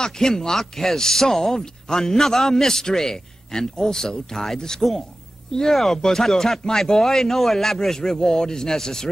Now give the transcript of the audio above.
Hemlock has solved another mystery and also tied the score. Yeah, but... Tut, tut, my boy, no elaborate reward is necessary.